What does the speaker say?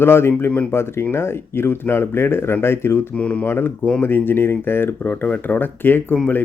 முதலாவது இம்ப்ளிமெண்ட் பார்த்துட்டிங்கன்னா 24 blade 2023 model Gomathi engineering தயாரிப்பு ரோட்டோவேட்டரோட கேட்கும் விலை.